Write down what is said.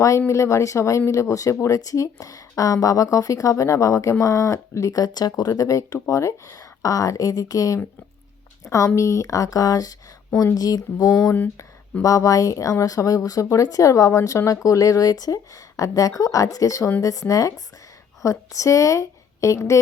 সবাই মিলে, বাড়ির সবাই মিলে বসে পড়েছি। বাবা কফি খাবে না, বাবাকে মা লিকার চা করে দেবে একটু পরে। আর এদিকে আমি, আকাশ, মঞ্জিত, বোন, বাবাই আমরা সবাই বসে পড়েছি। আর বাবান সোনা কোলে রয়েছে। আর দেখো আজকে সন্ধ্যে স্ন্যাক্স হচ্ছে এগ।